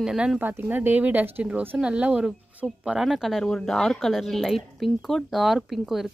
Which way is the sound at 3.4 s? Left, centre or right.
Centre.